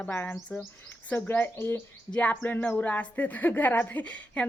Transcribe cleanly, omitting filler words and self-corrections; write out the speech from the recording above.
बाळांचं सगळं हे जे आपलं नवरा असते तर घरात. ह्या.